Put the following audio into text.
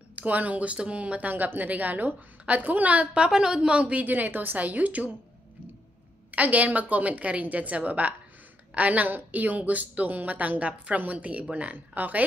Kung anong gusto mong matanggap na regalo. At kung napapanood mo ang video na ito sa YouTube, again, mag-comment ka rin dyan sa baba ng iyong gustong matanggap from Munting Ibunan. Okay?